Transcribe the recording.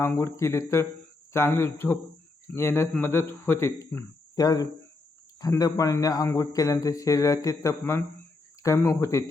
आंघोळ केली तर चांगली झोप येण्यास मदत होते. त्या थंड पाण्याने आंघोळ केल्यानंतर शरीराचे तापमान कमी होते.